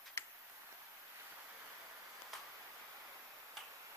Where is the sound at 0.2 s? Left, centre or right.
Left.